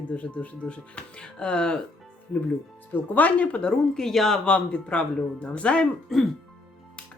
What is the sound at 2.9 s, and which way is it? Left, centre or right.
Speech, left.